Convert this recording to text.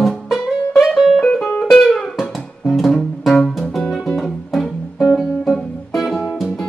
(no speech)